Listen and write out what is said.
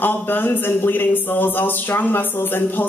All bones and bleeding souls, all strong muscles and